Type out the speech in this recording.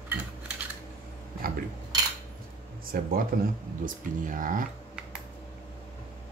Abriu. Você bota, né? Duas pilhinhas A.